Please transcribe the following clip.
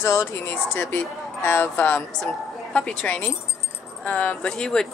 Old, he needs to have some puppy training, but he would